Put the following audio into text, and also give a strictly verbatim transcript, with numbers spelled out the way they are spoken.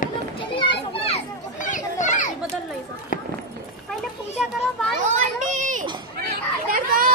पहले पूजा करो, बाद।